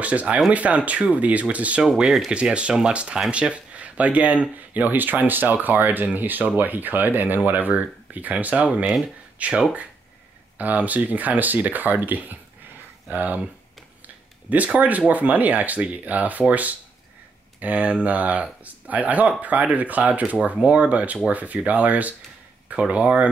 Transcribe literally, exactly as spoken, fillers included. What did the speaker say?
I only found two of these, which is so weird because he has so much time shift. But again, you know, he's trying to sell cards and he sold what he could, and then whatever he couldn't sell remained. Choke. Um, so you can kind of see the card game. Um, this card is worth money, actually. Uh, Force. And uh, I, I thought Pride of the Clouds was worth more, but it's worth a few dollars. Coat of Arms.